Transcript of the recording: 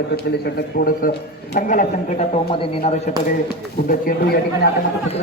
असलेले षटक थोडस संघाला संकटात मध्ये नेणारं षटक आहे. सुंदर चेंडू या ठिकाणी आता मात्र.